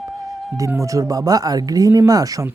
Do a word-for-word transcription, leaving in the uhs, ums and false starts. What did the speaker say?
দিনমজুর বাবা আর গৃহিণী মা সন্তান।